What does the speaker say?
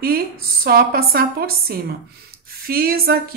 E só passar por cima. Fiz aqui.